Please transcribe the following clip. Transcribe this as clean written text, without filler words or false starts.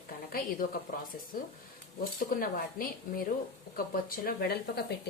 కనుక ఇది ఒక ప్రాసెస్. ఒత్తుకున్న వాటిని మీరు ఒక బొచ్చలో వెడల్పుగా పెట్టి.